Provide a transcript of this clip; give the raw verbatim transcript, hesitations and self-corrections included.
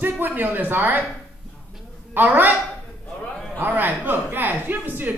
Stick with me on this, all right? All right? All right. All right. Look, guys, you ever see a